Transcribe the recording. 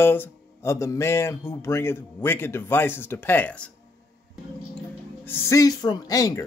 Of the man who bringeth wicked devices to pass. Cease from anger.